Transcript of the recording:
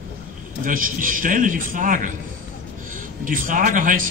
Ich stelle die Frage. Und die Frage heißt